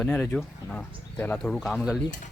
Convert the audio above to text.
બને રહેજો અને પહેલાં થોડું કામ કરી લઈએ.